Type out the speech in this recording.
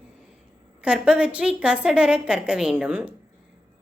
கற்பவற்றை கசடற கற்க வேண்டும்.